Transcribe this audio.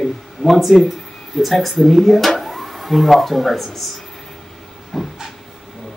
Once it detects the media, then you're off to the races.